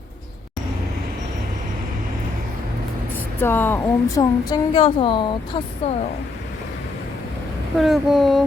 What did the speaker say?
진짜 엄청 찡겨서 탔어요. 그리고.